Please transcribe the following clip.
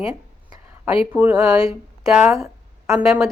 आणि त्या आंब्यामध्ये.